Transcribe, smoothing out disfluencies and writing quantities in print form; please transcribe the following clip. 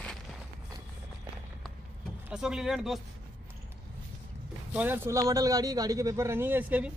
अशोक लीलैंड दोस्त 2016 मॉडल गाड़ी, गाड़ी के पेपर रनिंग है इसके भी।